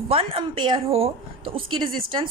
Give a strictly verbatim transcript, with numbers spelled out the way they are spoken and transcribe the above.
One ampere हो तो उसकी रेजिस्टेंस।